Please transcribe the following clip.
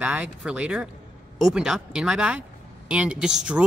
Bag for later opened up in my bag and destroyed.